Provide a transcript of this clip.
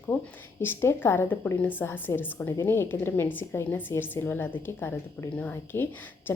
ಇಷ್ಟೇ ಖಾರದ ಪುಡಿನೂ ಸಹ ಸೇರಿಸ್ಕೊಂಡಿದ್ದೀನಿ, ಏಕೆಂದರೆ ಮೆಣಸಿಕಾಯಿನ ಸೇರಿಸಿಲ್ವಲ್ಲ, ಅದಕ್ಕೆ ಖಾರದ ಪುಡಿನೂ ಹಾಕಿ.